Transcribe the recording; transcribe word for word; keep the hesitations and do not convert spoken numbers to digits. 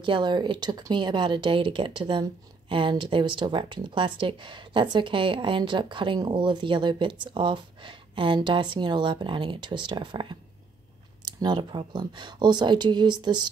Yellow. It took me about a day to get to them and they were still wrapped in the plastic. That's okay. I ended up cutting all of the yellow bits off and dicing it all up and adding it to a stir fry. Not a problem. Also, I do use the